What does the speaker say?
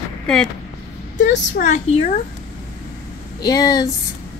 That this right here is